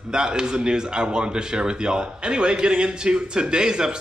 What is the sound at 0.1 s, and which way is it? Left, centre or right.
Speech, centre.